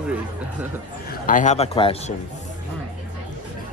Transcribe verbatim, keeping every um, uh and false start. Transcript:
I have a question.